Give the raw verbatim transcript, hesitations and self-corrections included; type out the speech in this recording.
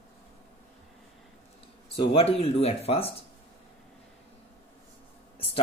So what you will do at first,